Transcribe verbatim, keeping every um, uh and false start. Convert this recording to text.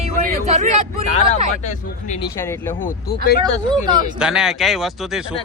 હોય ને જરૂરિયાત પૂરી ન થાય. તારા માટે સુખની નિશાની એટલે હું તું કઈ રીતના પણ હું કહું સુખી રહી? તને કઈ વસ્તુથી સુખ?